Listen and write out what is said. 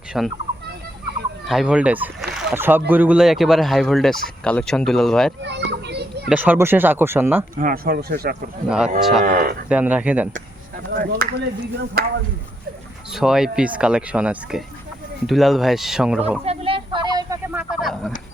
High voltage, আর সব গরুগুলোই একেবারে high voltage collection দুলাল ভাইয়ের। এটা সর্বশেষ আকর্ষণ না? হ্যাঁ, সর্বশেষ আকর্ষণ। আচ্ছা, দেন, রাখে দেন। 6 পিস কালেকশন আজকে দুলাল ভাইয়ের সংগ্রহ।